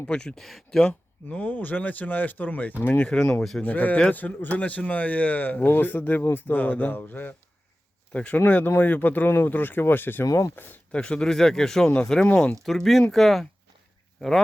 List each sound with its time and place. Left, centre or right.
0.0 s speech: centre
0.3 s speech: centre
0.9 s speech: left
1.5 s speech: left
3.0 s speech: left
3.6 s speech: left
8.1 s speech: left
10.9 s speech: centre
12.6 s speech: centre